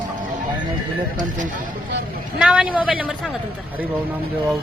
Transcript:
Final दिलेत 85. नाव आणि mobile number सांगा तुमचा. हरिभाऊ नामदेव.